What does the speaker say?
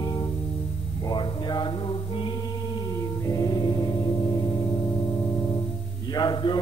Moartea nu vine, iar de